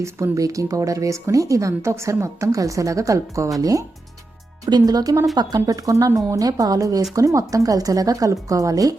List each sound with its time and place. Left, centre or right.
0.0 s speech: right